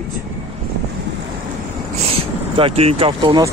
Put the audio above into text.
Так, кийинки автоунаа.